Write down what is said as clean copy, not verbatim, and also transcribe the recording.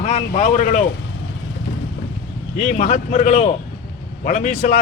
ಮಹಾನ್ ಭಾವರುಗಳು, ಈ ಮಹಾತ್ಮರುಗಳು ಒಳ ಮೀಸಲಾತಿ.